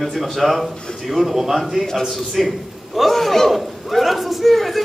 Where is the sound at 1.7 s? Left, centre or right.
Centre.